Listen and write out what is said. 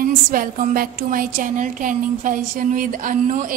Friends, welcome back to my channel Trending Fashion with Annu.